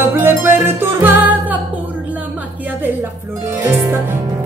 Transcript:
Perturbada por la magia de la floresta.